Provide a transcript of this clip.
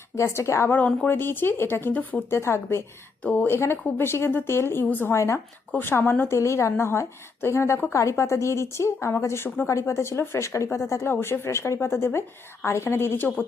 গ্যাসটাকে আবার অন করে দিয়েছি, এটা কিন্তু ফুটতে থাকবে। তো এখানে খুব বেশি কিন্তু তেল ইউজ হয় না, খুব সামান্য তেলেই রান্না হয়। তো এখানে দেখো কারি পাতা দিয়ে দিচ্ছি। আমার কাছে শুকনো কারি পাতা ছিল, ফ্রেশ কারি পাতা থাকলে অবশ্যই ফ্রেশ কারি পাতা দেবে। আর এখানে দিয়ে দিচ্ছি ওপর।